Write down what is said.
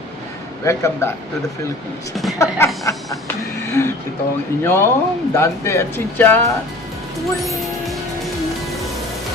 Welcome back to the Philippines. Ito ang inyong Dante at Cynthia.